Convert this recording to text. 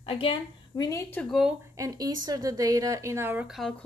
Again, we need to go and insert the data in our